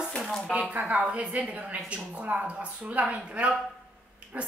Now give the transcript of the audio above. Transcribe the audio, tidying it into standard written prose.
Questo no, che cacao, cioè si sente che non è cioccolato, assolutamente, però.